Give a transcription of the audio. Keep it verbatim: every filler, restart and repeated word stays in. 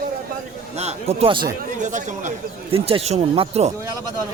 কত আসে? তিন চারশো মন মাত্র।